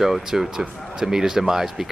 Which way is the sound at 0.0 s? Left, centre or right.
Centre.